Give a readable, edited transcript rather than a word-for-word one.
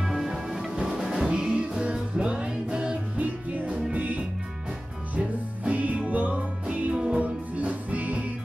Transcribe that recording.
He's as blind as he can be. Just see what he wants to see.